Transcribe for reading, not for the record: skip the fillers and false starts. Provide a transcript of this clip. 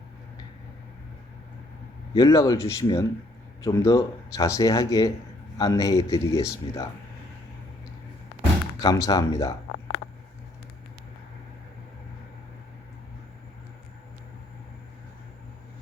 연락을 주시면 좀 더 자세하게 안내해 드리겠습니다. 감사합니다.